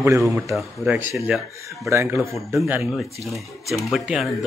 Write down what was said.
പൊളി റൂം ഇട്ടാ, ഒരു രക്ഷയില്ല. ഇവിടെ ഞങ്ങൾ ഫുഡും കാര്യങ്ങളും വെച്ചിക്കണേ. ചെമ്പട്ടിയാണ്. എന്തോ.